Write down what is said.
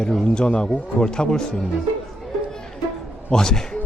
운전하고 그걸 타볼 수 있는. 어제.